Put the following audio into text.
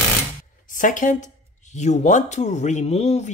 Second, you want to remove